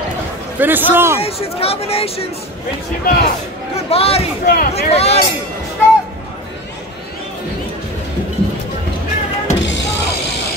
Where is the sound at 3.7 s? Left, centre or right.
Left.